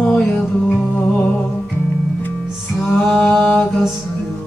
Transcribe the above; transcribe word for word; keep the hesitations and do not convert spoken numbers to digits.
宿探すよ。